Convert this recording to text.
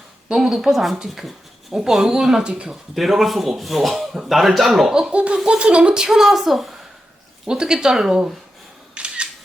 너무 높아서 안 찍혀. 오빠 얼굴만 찍혀. 내려갈 수가 없어. 나를 잘라. 어, 고추 너무 튀어나왔어. 어떻게 잘라?